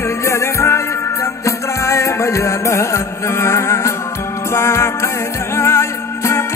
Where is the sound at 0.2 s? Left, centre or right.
Left.